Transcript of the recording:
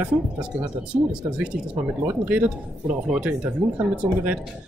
Das gehört dazu. Das ist ganz wichtig, dass man mit Leuten redet oder auch Leute interviewen kann mit so einem Gerät.